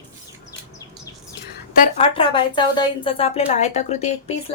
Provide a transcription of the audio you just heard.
तर 18 बाय 14 इंचाचा आपल्याला आयताकृती एक पीस.